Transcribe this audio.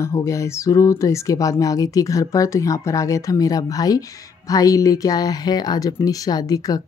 हो गया है शुरू। तो इसके बाद मैं आ गई थी घर पर। तो यहाँ पर आ गया था मेरा भाई। भाई लेके आया है आज अपनी शादी का।